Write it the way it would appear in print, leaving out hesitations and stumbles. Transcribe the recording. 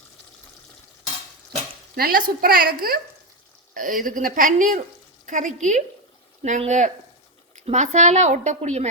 நல்லா சூப்பராக இருக்குது. இதுக்கு இந்த பன்னீர் கறிக்கு நாங்கள் மசாலா ஒட்டக்கூடிய.